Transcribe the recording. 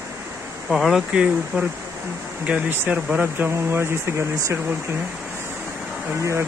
पहाड़ों के ऊपर ग्लेशियर बर्फ जमा हुआ है जिसे ग्लेशियर बोलते हैं। और ये।